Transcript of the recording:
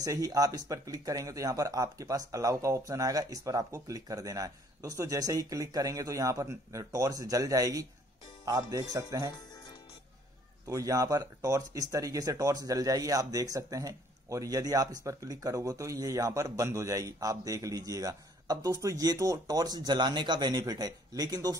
जैसे ही आप इस पर क्लिक करेंगे तो यहाँ पर आपके पास अलाउ का ऑप्शन आएगा, इस पर आपको क्लिक कर देना है। दोस्तों जैसे ही क्लिक करेंगे तो यहाँ पर टॉर्च जल जाएगी, आप देख सकते हैं। तो यहाँ पर टॉर्च इस तरीके से टॉर्च जल जाएगी, आप देख सकते हैं। और यदि आप इस पर क्लिक करोगे तो ये यहाँ पर बंद हो जाएगी, आप देख लीजिएगा। अब दोस्तों ये तो टॉर्च जलाने का बेनिफिट है, लेकिन दोस्तों।